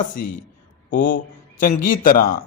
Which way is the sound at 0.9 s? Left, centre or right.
Left.